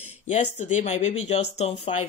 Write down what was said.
Yesterday, my baby just turned 5.